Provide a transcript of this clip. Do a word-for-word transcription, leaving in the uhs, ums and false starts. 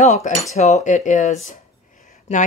Milk until it is nice.